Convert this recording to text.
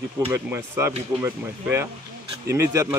Ki pwomèt mwen sab, ki pwomèt mwen fè. Imedyatman.